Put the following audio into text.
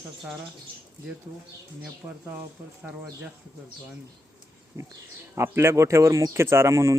चारा देतो. नेपरचा वापर सर्वात जास्त करतो आम्ही. आपल्या गोठ्यावर मुख्य चारा म्हणून.